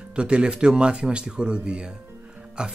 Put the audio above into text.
Το τελευταίο μάθημα στη χορωδία.